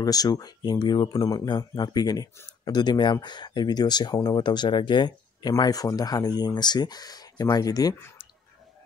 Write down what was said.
ꯌꯦꯡꯕꯤꯔꯤꯕ ꯄꯨꯝꯅꯃꯛꯅ ꯉꯥꯛꯄꯤꯒꯅꯤ꯫ ꯑꯗꯨꯗꯤ ꯃꯌꯥꯝ, ꯑꯩ ꯚꯤꯗꯤꯑꯣꯁꯦ ꯍꯧꯅꯕ ꯇꯧꯖꯔꯒꯦ꯫ MI ꯐꯣꯟꯗ ꯍꯥꯟꯅ ꯌꯦꯡꯉꯁꯤ꯫ MIꯒꯤꯗꯤ।